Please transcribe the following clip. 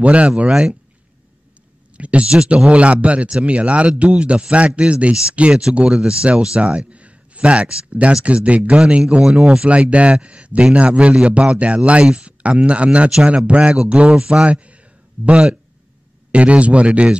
Whatever, right? It's just a whole lot better to me. A lot of dudes, the fact is they scared to go to the cell side. Facts. That's because their gun ain't going off like that. They not really about that life. I'm not trying to brag or glorify, but it is what it is.